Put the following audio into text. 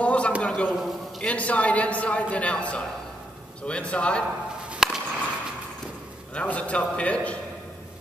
Balls, I'm going to go inside, inside, then outside. So inside. And that was a tough pitch.